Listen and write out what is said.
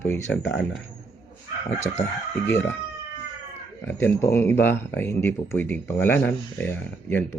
Po yung Santa Ana at saka Higuera. At yan po ang iba ay hindi po pwedeng pangalanan, kaya yan po.